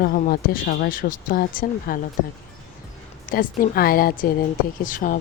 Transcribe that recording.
রহমতে সবাই সুস্থ আছেন, ভালো থাকে। তাসনিম আয়রা চ্যানেল থেকে সব।